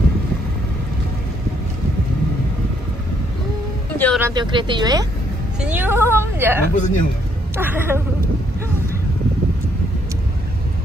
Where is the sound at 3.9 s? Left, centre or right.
Centre.